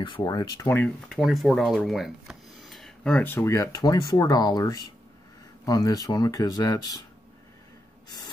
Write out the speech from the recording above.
It's $24 win. All right, so we got $24 on this one because that's